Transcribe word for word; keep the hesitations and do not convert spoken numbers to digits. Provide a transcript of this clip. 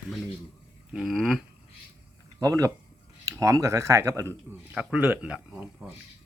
มะเร็ง อืมเพราะมันกับหอมกับคล้ายๆกับอันกับคุณเลือดนั่นล่ะ หอมพร้อม